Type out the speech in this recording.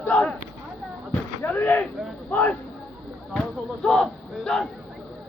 Dön. Yarı. Baş. Sol. Dön.